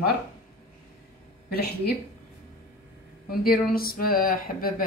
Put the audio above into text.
بالحليب، ونديرو نص حبه.